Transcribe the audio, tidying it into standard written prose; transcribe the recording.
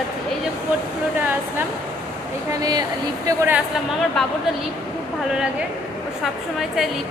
এই যে ফোর্থ ফ্লোরটা আসলাম, এখানে লিফটে করে আসলাম। আমার বাবুর তো লিফট খুব ভালো লাগে, ও সবসময় চায় লিফট।